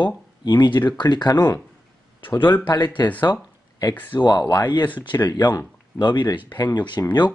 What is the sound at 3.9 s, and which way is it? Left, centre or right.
Speech, left.